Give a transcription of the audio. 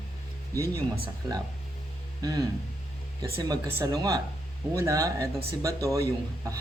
Yun yung masaklap. Kasi magkasalungat. Una, etong si Bato, yung